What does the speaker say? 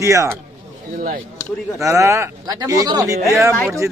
দিয়া তারা এই গুলি দিয়া মসজিদ।